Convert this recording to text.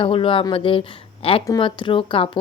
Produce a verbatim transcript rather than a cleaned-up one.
হলো আমাদের একমাত্র কাপড়।